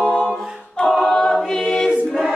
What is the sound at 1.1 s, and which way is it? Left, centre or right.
Choir, centre.